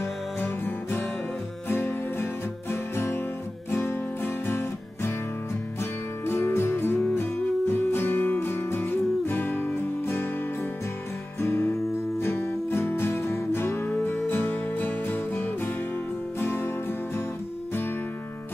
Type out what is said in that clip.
Love.